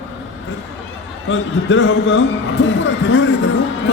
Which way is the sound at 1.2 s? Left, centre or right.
Left.